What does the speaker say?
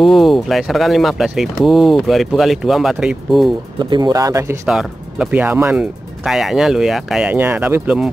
Flasher kan 15.000, 2.000 kali 2 4.000. Lebih murahan resistor, lebih aman kayaknya lo ya, kayaknya. Tapi belum